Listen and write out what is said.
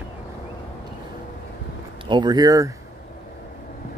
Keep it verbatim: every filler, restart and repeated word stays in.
Over here,